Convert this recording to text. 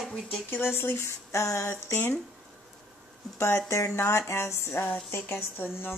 Ridiculously thin, but they're not as thick as the normal.